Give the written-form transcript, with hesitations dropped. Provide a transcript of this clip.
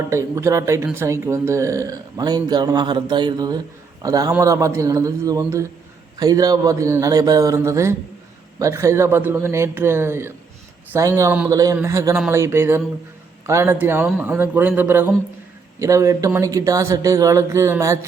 Gujarat Titans அணிக்கு வந்து மழையின் காரணமாக ரத்தாகியிருந்தது. அது அகமதாபாத்தில் நடந்தது. இது வந்து ஹைதராபாத்தில் நடைபெறவிருந்தது. பட் ஹைதராபாத்தில் வந்து நேற்று சாயங்காலம் முதலே மிக கனமழை பெய்ததன் காரணத்தினாலும் அது குறைந்த பிறகும் இரவு 8 மணிக்கு டாஸ் 8:15க்கு மேட்ச்.